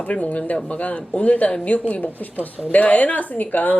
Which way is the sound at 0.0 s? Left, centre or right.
Left.